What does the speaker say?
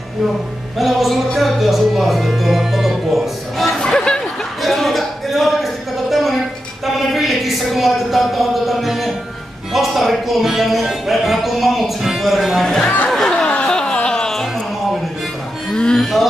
Joo. Meillä voisi olla käyttöä sullaiselle tuolla kotopuolessa. Eli oikeesti kato, tämmönen villikissa kun laitetaan tuohon niin ostarikulmille, niin eiköhän tuu mammut sinne pyörimään. Semmonen mahdollinen juttu. No.